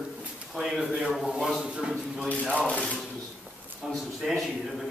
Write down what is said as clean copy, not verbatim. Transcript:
Claim that there was the $32 billion, which is unsubstantiated, but